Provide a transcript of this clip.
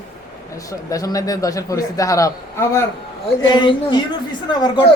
দেশের মধ্যে দেশের পরিস্থিতি খারাপ। আবার এই ইউনোর পিছনে আবার।